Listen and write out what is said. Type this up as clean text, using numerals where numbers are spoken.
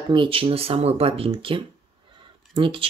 Отмечена самой бобинке. Ниточки.